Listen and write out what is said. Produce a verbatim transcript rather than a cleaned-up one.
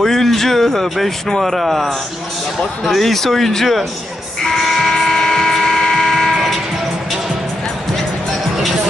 Oyuncu beş numara. Reis oyuncu.